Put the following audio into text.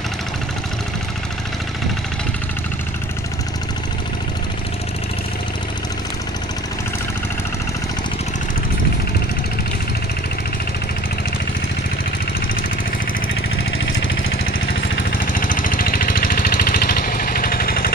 (no speech)